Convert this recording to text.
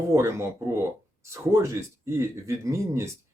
Говоримо про схожість і відмінність.